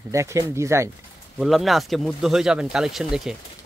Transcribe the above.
দেখেন ডিজাইন, বললাম না আজকে মুগ্ধ হয়ে যাবেন কালেকশন দেখে।